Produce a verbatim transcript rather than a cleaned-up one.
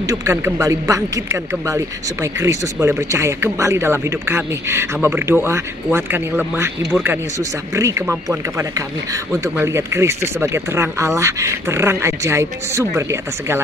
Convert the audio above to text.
Hidupkan kembali, bangkitkan kembali, supaya Kristus boleh bercahaya kembali dalam hidup kami. Hamba berdoa, kuatkan yang lemah, hiburkan yang susah, beri kemampuan kepada kami untuk melihat Kristus sebagai terang Allah, terang ajaib, sumber di atas segala.